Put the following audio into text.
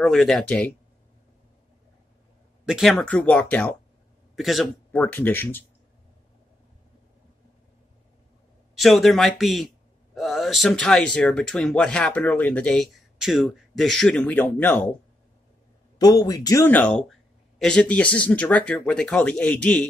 Earlier that day, the camera crew walked out because of work conditions. So there might be some ties there between what happened earlier in the day to this shooting. We don't know. But what we do know is that the assistant director, what they call the AD,